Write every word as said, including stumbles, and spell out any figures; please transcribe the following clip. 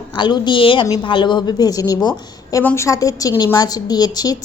আলু দিয়ে আমি ভালোভাবে ভেজে নিব এবং সাথে চিংড়ি মাছ দিয়েছি।